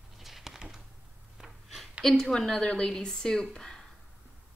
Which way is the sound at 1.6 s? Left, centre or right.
Centre.